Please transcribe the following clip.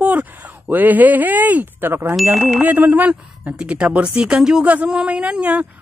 Wehehe, kita taruh keranjang dulu ya teman-teman. Nanti kita bersihkan juga semua mainannya.